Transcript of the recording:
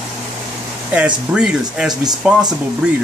As breeders, as responsible breeders.